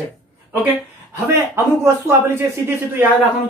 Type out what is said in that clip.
Okay, હવે અમુક વસ્તુ આપેલી છે, સીધે સીધું યાદ રાખવાનું.